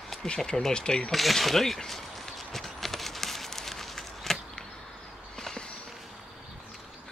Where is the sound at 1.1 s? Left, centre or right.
Centre.